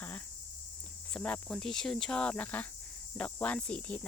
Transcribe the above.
สำหรับคนที่ชื่นชอบนะคะ ดอกว่านสีทิศ